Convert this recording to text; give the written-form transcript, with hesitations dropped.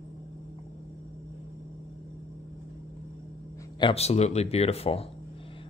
Absolutely beautiful.